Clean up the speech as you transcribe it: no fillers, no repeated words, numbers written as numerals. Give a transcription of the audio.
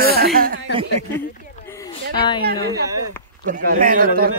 Ay, no.